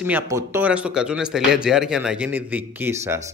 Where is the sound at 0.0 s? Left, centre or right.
Centre.